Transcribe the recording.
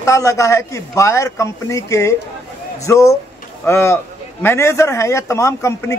पता लगा है कि बायर कंपनी के जो मैनेजर हैं या तमाम कंपनी।